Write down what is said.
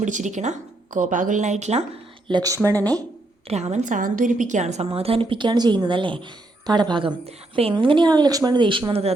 പിടിച്ചിരിക്കണ കോപാകുലനായിട്ടുള്ള ലക്ഷ്മണനെ രാമൻ സാന്ത്വനിപ്പിക്കുകയാണ്, സമാധാനിപ്പിക്കുകയാണ് ചെയ്യുന്നത് അല്ലേ പാഠഭാഗം. അപ്പോൾ എങ്ങനെയാണ് ലക്ഷ്മണന് ദേഷ്യം വന്നത്?